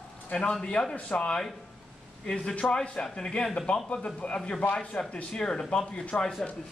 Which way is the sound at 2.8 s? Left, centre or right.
Centre.